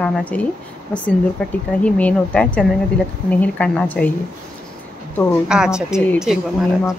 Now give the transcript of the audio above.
लगाना चाहिए, बस सिंदूर का टीका ही मेन होता है, चंदन का तिलक नहीं करना चाहिए। तो यहाँ पे गुरु पूर्णिमा।